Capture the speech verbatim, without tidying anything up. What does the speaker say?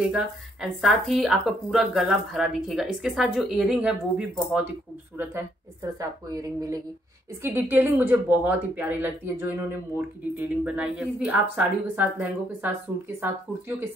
And साथ ही आपका पूरा गला भरा दिखेगा। इसके साथ जो इयरिंग है वो भी बहुत ही खूबसूरत है। इस तरह से आपको इयरिंग मिलेगी। इसकी डिटेलिंग मुझे बहुत ही प्यारी लगती है, जो इन्होंने मोर की डिटेलिंग बनाई है। भी आप साड़ियों के साथ, लहंगों के साथ, सूट के साथ, कुर्तियों के